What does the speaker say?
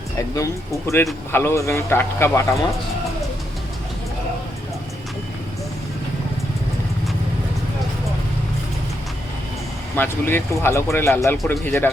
একদম পুকুরের ভালো এবং টাটকা বাটা মাছ। মাছগুলিকে একটু ভালো করে লাল লাল করে ভেজে রাখা।